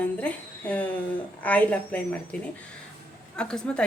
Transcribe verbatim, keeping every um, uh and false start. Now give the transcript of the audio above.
ಅಂದರೆ oil apply ಮಾಡ್ತೀನಿ. ಅಕಸ್ಮಾತ್.